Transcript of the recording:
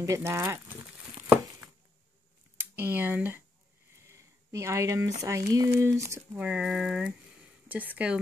At that. And the items I used were Disco